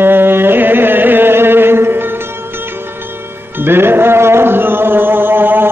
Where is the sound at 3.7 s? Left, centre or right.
Right.